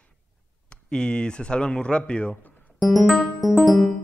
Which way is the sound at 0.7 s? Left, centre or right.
Centre.